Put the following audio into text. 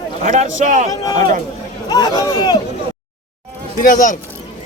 1800। 3000।